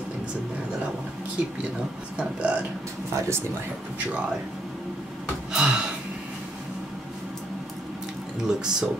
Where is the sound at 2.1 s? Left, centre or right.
Centre.